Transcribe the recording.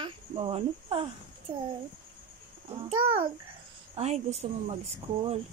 Oh, ano pa? Dog. Ay, gusto mo mag-school.